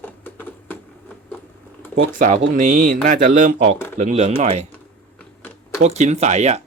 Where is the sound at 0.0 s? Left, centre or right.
Centre.